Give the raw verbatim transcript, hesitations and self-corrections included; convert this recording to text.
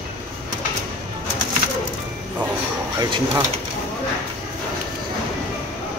哦，还有清汤。